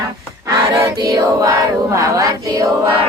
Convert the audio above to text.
आरती ओवाळू भावारती ओवाळू.